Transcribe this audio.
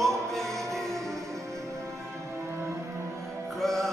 Baby, cry.